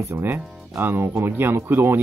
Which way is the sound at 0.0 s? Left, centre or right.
Right.